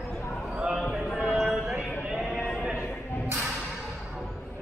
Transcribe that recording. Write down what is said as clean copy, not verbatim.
Ready and.